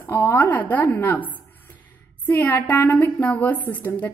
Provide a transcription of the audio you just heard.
All other nerves. See, autonomic nervous system, that